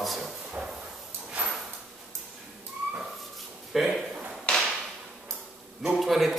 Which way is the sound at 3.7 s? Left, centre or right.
Centre.